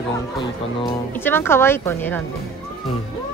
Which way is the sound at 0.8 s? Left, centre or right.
Centre.